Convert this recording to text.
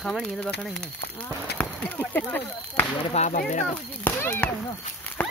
खावनी है तो बखना ही है। यार बाबा मेरा।